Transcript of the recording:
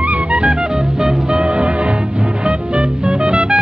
(no speech)